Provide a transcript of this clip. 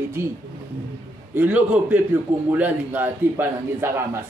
Dit eloko oyo peuple congolais alingaka te epai na ngai ezaka.